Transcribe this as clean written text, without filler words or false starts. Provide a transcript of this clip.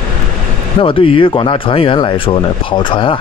那么对于广大船员来说呢，跑船啊。